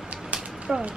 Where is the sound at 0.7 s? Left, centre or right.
Right.